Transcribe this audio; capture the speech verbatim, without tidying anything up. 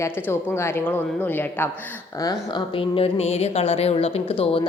ചോപ്പും കാര്യങ്ങളും ഒന്നുമില്ല കേട്ടോ. പിന്നെ ഒരു നേരിയ കളറേ ഉള്ളൂ. അപ്പോൾ എനിക്ക് തോന്നുന്നു.